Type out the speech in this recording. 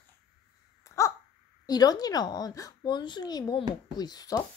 어? 이런 이런, 원숭이 뭐 먹고 있어?